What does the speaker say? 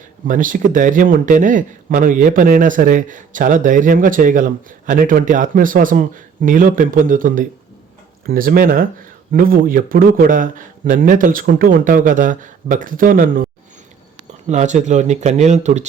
మనిషికి ధైర్యం ఉంటేనే మనం ఏ పనైనా సరే చాలా ధైర్యంగా చేయగలం అనేటువంటి ఆత్మవిశ్వాసం నీలో పెంపొందుతుంది. నిజమేనా? నువ్వు ఎప్పుడూ కూడా నన్నే తలుచుకుంటూ ఉంటావు కదా. భక్తితో నన్ను నా చేతిలో నీ కన్నీళ్ళను తుడిచి.